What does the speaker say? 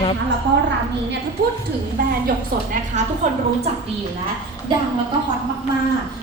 แล้วก็ร้านนี้เนี่ยถ้าพูดถึงแบรนด์หยกสดนะคะ ทุกคนรู้จักดีอยู่แล้ว ดังแล้วก็ฮอตมากๆ